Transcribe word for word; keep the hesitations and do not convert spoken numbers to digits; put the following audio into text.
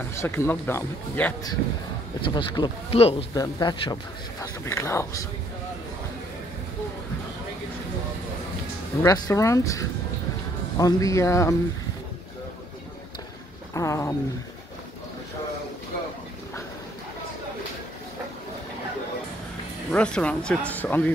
Second lockdown yet. It's supposed to close, then that shop is supposed to be closed. Restaurant on the um, um, restaurants, it's on the